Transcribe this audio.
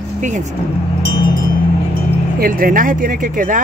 Fíjense. El drenaje tiene que quedar.